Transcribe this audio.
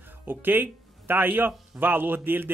Ok? Tá aí, ó, valor dele.